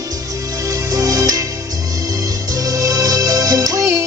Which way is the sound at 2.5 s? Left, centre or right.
Right.